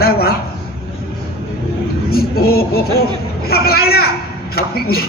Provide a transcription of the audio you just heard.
ได้วะ โอ้โหทำอะไรเนี่ย ครับพี่